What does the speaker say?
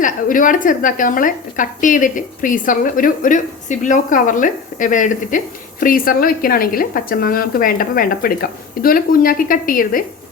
ഒരുപാട് ചെറുതാക്കുക. നമ്മൾ കട്ട് ചെയ്തിട്ട് ഫ്രീസറിൽ ഒരു സിബ്ലോ കവറിൽ എടുത്തിട്ട് ഫ്രീസറിൽ വെക്കണമെങ്കിൽ പച്ചമാങ്ങ നമുക്ക് വേണ്ടപ്പോൾ എടുക്കാം. ഇതുപോലെ കുഞ്ഞാക്കി കട്ട് ചെയ്യരുത്.